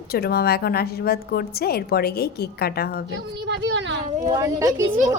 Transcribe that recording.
ছোটো মামা এখন আশীর্বাদ করছে, এরপরে গিয়ে কেক কাটা হবে। ওয়ানটা কি?